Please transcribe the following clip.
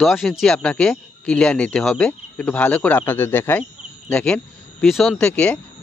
10 ইঞ্চি আপনাকে ক্লিয়ার নিতে হবে। একটু ভালো করে আপনাদের দেখাই। দেখেন পিছন থেকে।